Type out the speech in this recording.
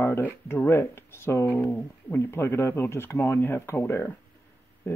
Wired up direct, so when you plug it up, it'll just come on and you have cold air.